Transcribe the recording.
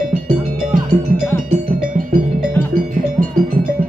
(no speech)